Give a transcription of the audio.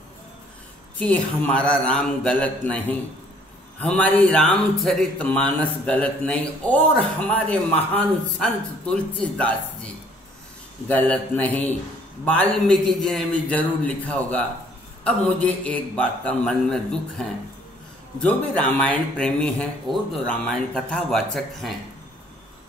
कि हमारा राम गलत नहीं, हमारी रामचरित मानस गलत नहीं और हमारे महान संत तुलसीदास जी गलत नहीं, वाल्मीकि जी ने भी जरूर लिखा होगा। अब मुझे एक बात का मन में दुख है, जो भी रामायण प्रेमी हैं और जो रामायण कथावाचक हैं।